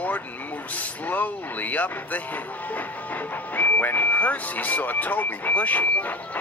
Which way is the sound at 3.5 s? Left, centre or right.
Left.